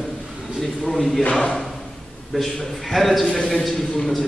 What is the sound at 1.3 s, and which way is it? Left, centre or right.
Speech, centre.